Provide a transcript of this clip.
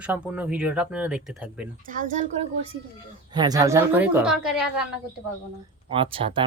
সম্পূর্ণ ভিডিওটা আপনারা দেখতে থাকবেন। ঝাল ঝাল করে করছি কিন্তু। হ্যাঁ, ঝাল ঝাল করেই করো। তরকারি আর রান্না করতে পারবো না। আচ্ছা, তার।